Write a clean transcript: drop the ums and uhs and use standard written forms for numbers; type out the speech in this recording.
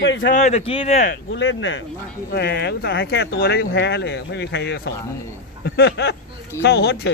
ไม่ใช่ตะกี้เนี่ยกูเล่นเนี่ยแหมอุตส่าห์ให้แค่ตัวแล้วยังแพ้เลย ไม่มีใครจะสอน เข้าฮอตเฉย